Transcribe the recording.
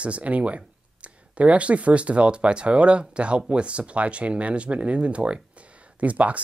Anyway? They were actually first developed by Toyota to help with supply chain management and inventory. These boxes